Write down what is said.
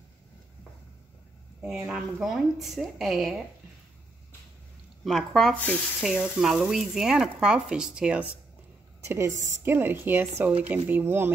And I'm going to add my crawfish tails, my Louisiana crawfish tails, to this skillet here so it can be warm.